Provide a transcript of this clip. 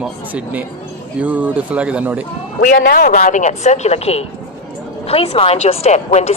Sydney beautiful ಆಗಿದೆ ನೋಡಿ. We are now arriving at Circular Quay. Please mind your step when